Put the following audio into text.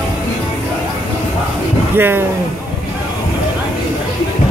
イエーイ。